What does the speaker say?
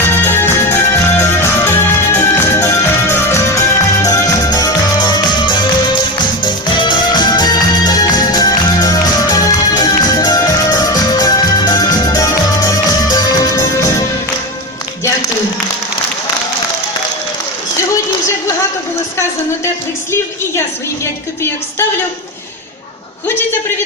Дякую. Сьогодні вже багато було сказано теплих слів, і я свої 5 копійок ставлю. Хочеться привітати.